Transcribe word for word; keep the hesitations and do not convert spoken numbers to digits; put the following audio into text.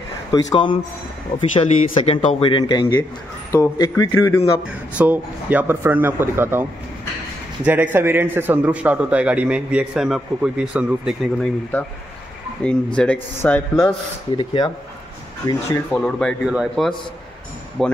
तो इसको हम officially second top variant कहेंगे। तो एक क्विक रिव्यू दूंगा। सो यहाँ पर फ्रंट में आपको दिखाता हूँ, जेड एक्स आई वेरिएंट से सनरूफ स्टार्ट होता है गाड़ी में। We x आई में आपको कोई भी सनरूफ देखने को नहीं मिलता। In Z X I plus ये देखिए आप, windshield followed by dual wipers.